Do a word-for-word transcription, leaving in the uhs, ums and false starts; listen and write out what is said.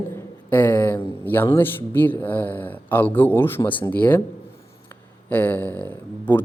E, yanlış bir e, algı oluşmasın diye e, burada.